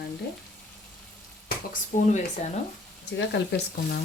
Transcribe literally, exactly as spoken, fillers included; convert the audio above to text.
అండి. ఒక స్పూన్ వేసాను. మంచిగా కలిపేసుకుందాము.